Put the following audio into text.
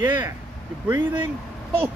Yeah, you're breathing? Oh.